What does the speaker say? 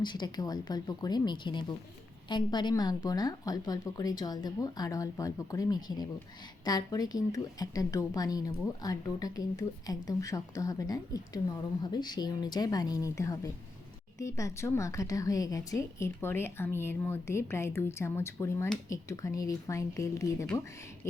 সেটাকে অল্প অল্প করে মেখে নেব। একবারে মাখবো না, অল্প অল্প করে জল দেবো আর অল্প অল্প করে মেখে নেব। তারপরে কিন্তু একটা ডো বানিয়ে নেবো। আর ডোটা কিন্তু একদম শক্ত হবে না, একটু নরম হবে, সেই অনুযায়ী বানিয়ে নিতে হবে। দেখতেই পাচ্ছ মাখাটা হয়ে গেছে। এরপরে আমি এর মধ্যে প্রায় 2 চামচ পরিমাণ একটুখানি রিফাইন তেল দিয়ে দেবো।